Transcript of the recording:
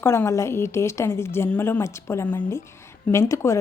వల్ల ఈ టేస్ట్ అనేది జన్మలో మర్చిపోలేమండి. మెంతికూర.